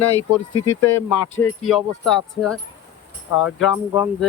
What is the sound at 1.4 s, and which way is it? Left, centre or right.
Speech, centre.